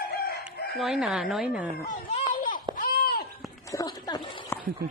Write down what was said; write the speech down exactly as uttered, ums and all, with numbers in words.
น้อยหนา น้อยหนา